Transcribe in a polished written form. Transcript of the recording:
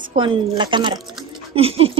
Con la cámara.